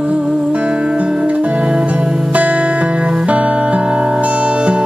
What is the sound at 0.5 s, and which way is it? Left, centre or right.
Music, right.